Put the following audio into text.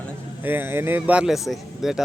ఎన్ని బార్లు వేస్తాయి బేటా?